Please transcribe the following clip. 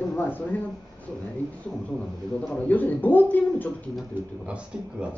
でもまあその辺はそうね、鉛筆とかもそうなんだけど、だから要するに棒っていうものちょっと気になってるっていうこと。あ、スティックが。